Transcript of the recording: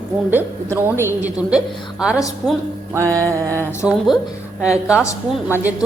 பூண்டு, இத்தனோண்டு இஞ்சி துண்டு, அரை ஸ்பூன் சோம்பு, 1/4 ஸ்பூன் மஞ்சத்தூள்.